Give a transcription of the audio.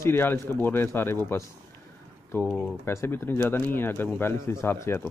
रियाल इसके बोल रहे हैं सारे वो बस। तो पैसे भी इतने ज़्यादा नहीं है अगर मोबाइल इस हिसाब से है तो।